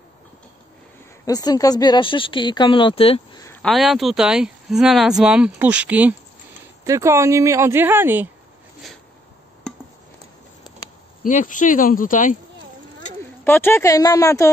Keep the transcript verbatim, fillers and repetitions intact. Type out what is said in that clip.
Justynka zbiera szyszki i kamloty, a ja tutaj znalazłam puszki. Tylko oni mi odjechali. Niech przyjdą tutaj. Poczekaj, mama to.